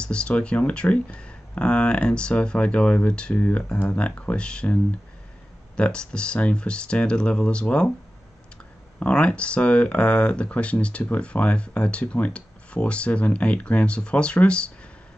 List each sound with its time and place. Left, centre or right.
0.0 s speech: centre
3.3 s speech: left
5.8 s speech: centre
9.0 s speech: centre